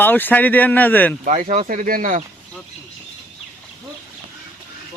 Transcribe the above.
বাউস সারি দেন না যেন। 22 আবার ছেড়ে দেন না।